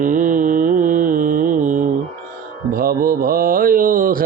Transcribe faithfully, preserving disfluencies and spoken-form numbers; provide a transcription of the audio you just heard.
ভব ভয়।